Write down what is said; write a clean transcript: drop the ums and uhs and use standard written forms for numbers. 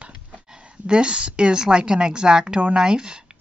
This is like an X-Acto knife.